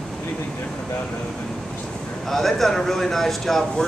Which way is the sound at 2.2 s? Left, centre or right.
Centre.